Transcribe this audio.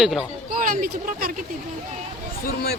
कोळंबीचे प्रकार किती? सुरमई.